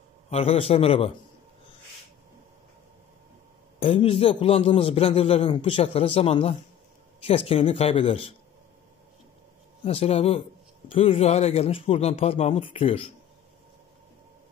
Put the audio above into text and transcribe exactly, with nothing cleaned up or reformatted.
Arkadaşlar merhaba. Evimizde kullandığımız blenderların bıçakları zamanla keskinliğini kaybeder. Mesela bu pürüzlü hale gelmiş, buradan parmağımı tutuyor.